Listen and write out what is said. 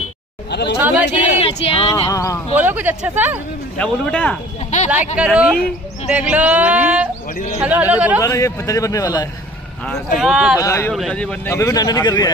बाबा जी बोलो कुछ अच्छा सा। क्या बोलूं बेटा? लाइक करो, देख लो, हेलो हेलो करो। ये पिताजी बनने वाला है। हाँ, बहुत बहुत बधाई हो पिताजी बनने। अभी भी नानी नहीं कर रही है।